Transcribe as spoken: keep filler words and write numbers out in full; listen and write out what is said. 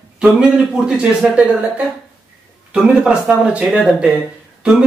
తొమ్మిదిని పూర్తి చేసినట్టే కదా లెక్క. తొమ్మిది ప్రస్తావన చేయలేదంటే తొమ్మిది.